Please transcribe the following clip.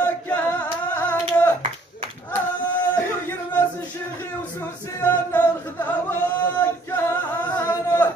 كان. أيو يرمز شيخي وسوسي أنا الخذا وكان.